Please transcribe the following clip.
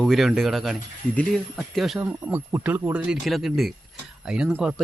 സൗകര്യമുണ്ട് കിടക്കാൻ. ഇതിൽ അത്യാവശ്യം കുട്ടികൾ കൂടുതൽ ഇരിക്കലൊക്കെ ഉണ്ട്. അതിനൊന്നും കുഴപ്പമില്ല.